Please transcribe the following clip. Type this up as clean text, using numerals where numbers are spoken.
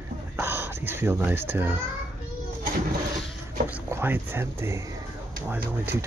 Oh, these feel nice too. It's quite tempting. Why is it only two?